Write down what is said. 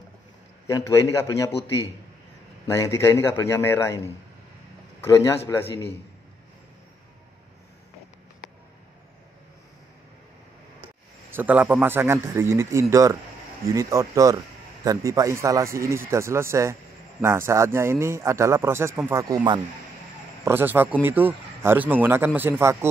Yang dua ini kabelnya putih. Nah, yang tiga ini kabelnya merah ini. Groundnya sebelah sini. Setelah pemasangan dari unit indoor, unit outdoor, dan pipa instalasi ini sudah selesai. Nah, saatnya ini adalah proses pemvakuman. Proses vakum itu harus menggunakan mesin vakum.